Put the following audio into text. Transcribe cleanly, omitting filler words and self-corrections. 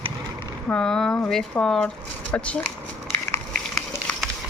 હા, વેફર. પછી?